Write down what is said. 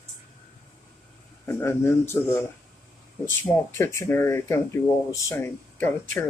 And then into the small kitchen area, going to do all the same. Got to tear